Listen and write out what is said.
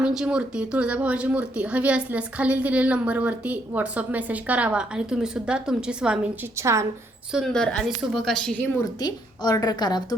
स्वामींची मूर्ती, तुळजाभवानीची मूर्ती हवी असल्यास खालील दिलेल्या नंबरवरती व्हॉट्सअप मेसेज करावा आणि तुम्हीसुद्धा तुमची स्वामींची छान, सुंदर आणि सुबक अशी ही मूर्ती ऑर्डर करा.